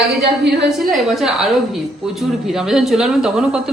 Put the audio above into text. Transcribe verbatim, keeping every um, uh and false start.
আগে যা ভিড় হয়েছিল এবছর আরো ভিড়, প্রচুর ভিড়। আমরা যখন চলে আসলাম তখনও কত।